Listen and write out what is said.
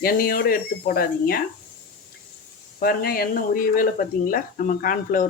எண்ணெயோடு எடுத்து போடாதீங்க. பாருங்கள், எண்ணெய் உரியவே இல்லை பார்த்தீங்களா? நம்ம கார்ன்ஃப்ளவர்.